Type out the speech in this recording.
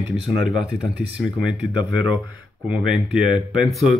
Mi sono arrivati tantissimi commenti davvero commoventi e penso